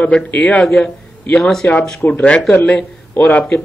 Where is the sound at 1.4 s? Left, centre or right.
Centre.